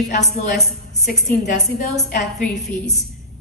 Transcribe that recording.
As low as 16 decibels at 3 feet.